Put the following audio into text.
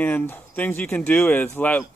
And things you can do is let